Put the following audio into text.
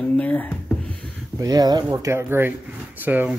In there. But yeah, that worked out great. So.